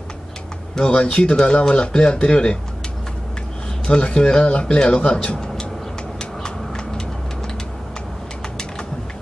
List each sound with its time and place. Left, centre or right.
0.8 s speech: left
3.8 s speech: left
6.1 s vehicle: centre